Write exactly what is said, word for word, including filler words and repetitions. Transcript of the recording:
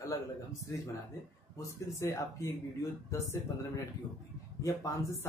अलग अलग हम सीरीज बना दें। मुश्किल से आपकी एक वीडियो दस से पंद्रह मिनट की होगी या पाँच से सात।